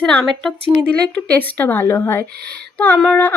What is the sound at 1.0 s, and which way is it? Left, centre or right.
Speech, centre.